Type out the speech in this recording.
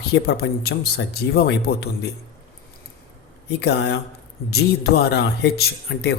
ప్రపంచం సజీవమైపోతుంది. ఇక జీ ద్వారా హెచ్ అంటే